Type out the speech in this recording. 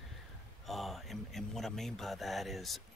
And what I mean by that is,